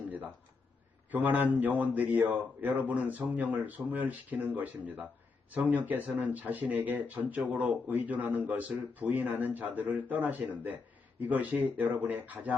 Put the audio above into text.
교만한 영혼들이여, 여러분은 성령을 소멸시키는 것입니다. 성령께서는 자신에게 전적으로 의존하는 것을 부인하는 자들을 떠나시는데 이것이 여러분의 가장